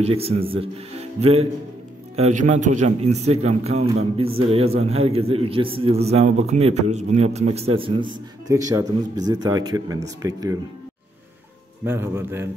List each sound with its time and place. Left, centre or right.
0.0 s a man's voice: right
11.8 s a man's voice: centre